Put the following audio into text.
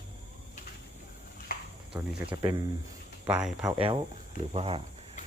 ตัวนี้ก็จะเป็นปลายเพลา L หรือว่า